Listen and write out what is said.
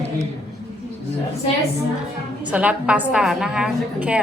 สลัดพาสต้านะคะ แค่